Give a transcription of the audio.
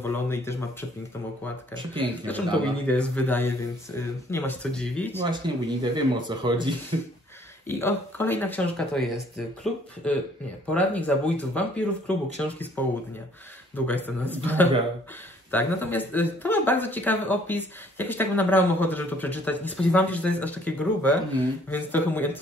Zadowolony i też ma przepiękną okładkę. Przepięknie. Zresztą to Winnie wydaje, więc nie ma się co dziwić. Właśnie Winnie, wiem, o co chodzi. I kolejna książka to jest Poradnik zabójców wampirów Klubu Książki z Południa. Długa jest ta nazwa. Tak, natomiast to ma bardzo ciekawy opis. Jakoś tak nabrałem ochoty, żeby to przeczytać. Nie spodziewałem się, że to jest aż takie grube, więc trochę mój